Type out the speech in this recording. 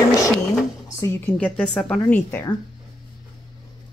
Your machine so you can get this up underneath there.